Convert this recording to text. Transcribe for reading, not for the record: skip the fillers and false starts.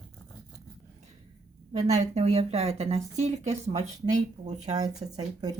Ви навіть не уявляєте, настільки смачний виходить цей пиріг.